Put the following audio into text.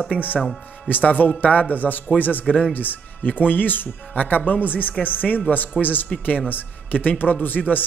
Atenção está voltada às coisas grandes e com isso acabamos esquecendo as coisas pequenas que têm produzido.